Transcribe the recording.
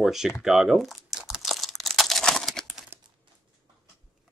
For Chicago.